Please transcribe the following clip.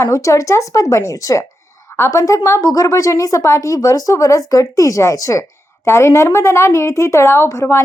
ચર્ચાસ્પદ બન્યું છે. આ પંથકમાં ભૂગર્ભ જળની સપાટી વર્ષો વર્ષ ઘટતી જાય છે, ત્યારે નર્મદાના નીરથી તળાવો ભરવાની.